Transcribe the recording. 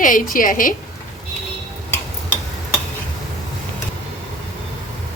घ्यायची आहे.